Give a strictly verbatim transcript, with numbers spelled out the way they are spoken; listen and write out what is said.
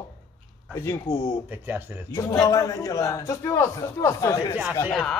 Edinku. Teď si asi nespomenu. Juhale neděle. Co zpíval, co zpíval Teď si asi.